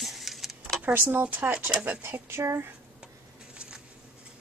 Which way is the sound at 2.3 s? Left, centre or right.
Right.